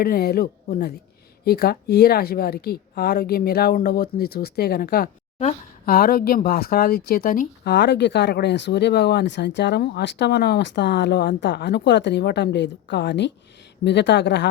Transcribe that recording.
7 నెలలు ఉన్నది. ఇక ఈ రాశి వారికి ఆరోగ్యం ఎలా ఉండబోతుంది చూస్తే గనక ఆరోగ్యం భాస్కరాదిచ్చేతని ఆరోగ్యకారకుడైన సూర్యభగవాని సంచారము అష్టమ నవమ స్థానాల్లో అంత అనుకూలతనివ్వటం లేదు. కానీ మిగతా గ్రహాల